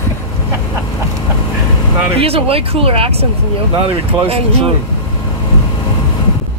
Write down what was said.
He has a way cooler accent than you. Not even close to true.